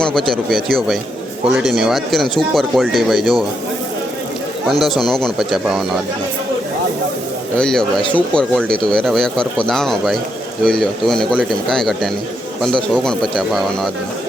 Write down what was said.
49 રૂપિયા થયો ભાઈ. ક્વોલિટીની વાત કરીએ ને, સુપર ક્વોલિટી ભાઈ. જુઓ, 1549 ભાવનો આજનો. જોઈ લો ભાઈ, સુપર ક્વોલિટી તુવેર ભાઈ, એક હરખો દાણો ભાઈ. જોઈ લો, તુવેરની ક્વોલિટીમાં કાંઈ ઘટે નહીં. 1549 ભાવનો આજનો.